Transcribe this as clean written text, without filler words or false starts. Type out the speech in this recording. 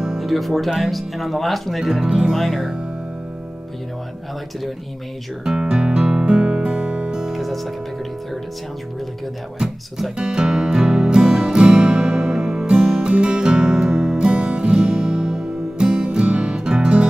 They do it 4 times, and on the last one they did an E minor. But you know what? I like to do an E major because that's like a Picardy third. It sounds really good that way. So it's like.